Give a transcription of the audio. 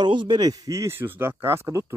Os benefícios da casca do tronco.